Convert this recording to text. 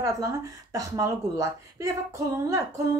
Adlanan daxmalı qullar. Bir dəfə kolonlar.